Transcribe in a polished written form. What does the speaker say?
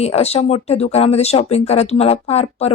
अशा मोठ्या दुकानामध्ये शॉपिंग करा, तुम्हाला फार.